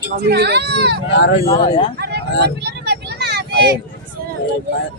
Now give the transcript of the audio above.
ఆ రోజు. అదే.